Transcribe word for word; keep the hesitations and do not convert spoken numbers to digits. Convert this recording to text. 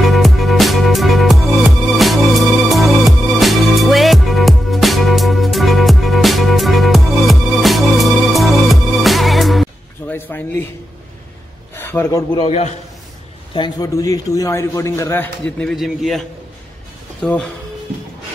So guys finally workout पूरा हो गया। Thanks for two G, two G हमारी रिकॉर्डिंग कर रहा है जितने भी जिम की है। तो।